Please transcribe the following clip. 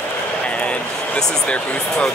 And this is their booth. So